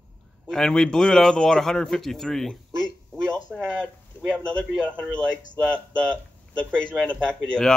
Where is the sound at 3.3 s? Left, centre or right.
Centre.